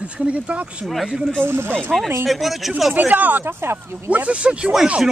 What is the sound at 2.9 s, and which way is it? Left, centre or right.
Speech, right.